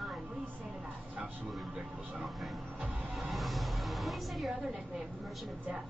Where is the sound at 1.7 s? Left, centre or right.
Centre.